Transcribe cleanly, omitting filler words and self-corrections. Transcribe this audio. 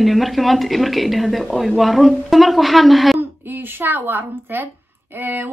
Markii maanta markay idhahday, oy, waa run. Marka waxaan nahay Isha waa runteed.